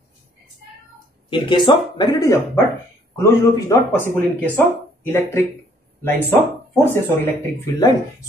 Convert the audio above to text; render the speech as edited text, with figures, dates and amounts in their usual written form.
In case of magnetism, but closed loop is not possible in case of electric lines of forces or electric field line.